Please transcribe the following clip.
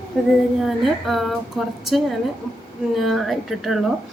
ഇത് ഞാൻ കുറച്ച് ഞാൻ ഇട്ടിട്ടുള്ളൂ.